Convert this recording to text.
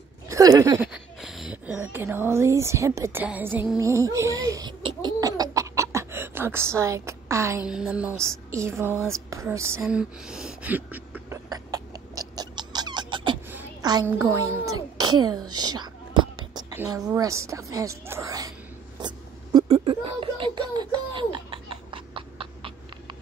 Look at all these hypnotizing me. Looks like I'm the most evilest person. I'm going to kill Shark Puppet and the rest of his friends. Go, go, go, go!